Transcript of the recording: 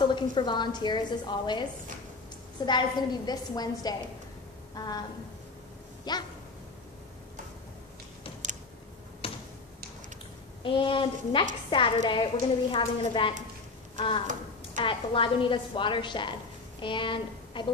Looking for volunteers as always. So that is going to be this Wednesday. Yeah. And next Saturday, we're going to be having an event at the Lagunitas Watershed. And I believe